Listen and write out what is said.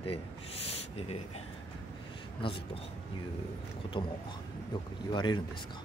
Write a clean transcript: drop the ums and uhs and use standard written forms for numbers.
で、なぜということもよく言われるんですが。